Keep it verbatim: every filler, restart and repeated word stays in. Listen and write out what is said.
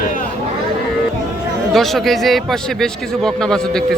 দর্শক, এই যে এই পাশে বেশ কিছু বকনা বাছুর দেখতে।